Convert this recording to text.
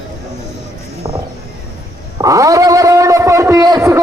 ఆరవ రౌండ్ పూర్తి.